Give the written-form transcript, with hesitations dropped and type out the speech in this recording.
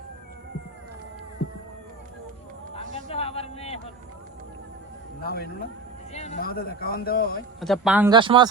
আচ্ছা, পাঙ্গাস মাছ।